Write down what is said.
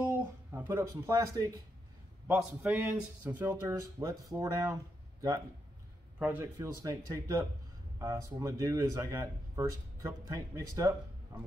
I put up some plastic, bought some fans, some filters, wet the floor down, got Project Field Snake taped up. So what I'm gonna do is I got first cup of paint mixed up. I'm